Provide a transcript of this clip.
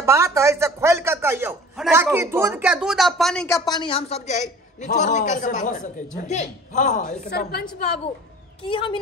बात है से खोल के कहियौ, ताकि दूध के दूध आ पानी के पानी हम सब जे है निचोड़ निकाल के बात सकै छै। हां हां एकदम। सरपंच बाबू की हम।